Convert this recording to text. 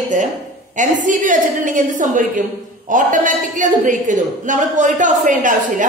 MCB വെച്ചിട്ടുണ്ടെങ്കിൽ എന്ത് സംഭവിക്കും? ഓട്ടോമാറ്റിക്കലി അത് ബ്രേക്ക് ചെയ്തോളും. നമ്മൾ പോയിട്ട് ഓഫ് ചെയ്യേണ്ട ആവശ്യമില്ല.